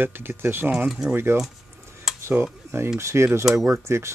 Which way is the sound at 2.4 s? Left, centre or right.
Right.